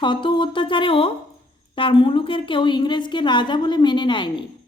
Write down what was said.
শত অত্যাচারেও তার মুলুকের কেউ ইংরেজকে রাজা বলে মেনে নেয়নি।